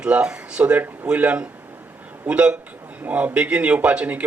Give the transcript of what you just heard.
So that वयल्यान उदक बेगीन येवपाचें न्ही.